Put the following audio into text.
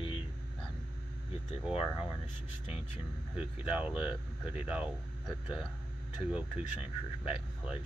I can get the wire harness extension, hook it all up, and put the two O2 sensors back in place.